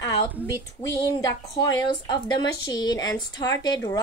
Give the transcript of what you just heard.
Out between the coils of the machine and started.